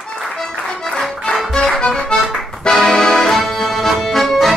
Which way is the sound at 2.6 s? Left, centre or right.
Left.